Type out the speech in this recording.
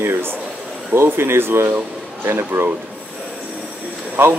Years, both in Israel and abroad. How